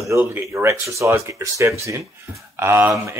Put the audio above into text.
Hill to get your exercise, get your steps in.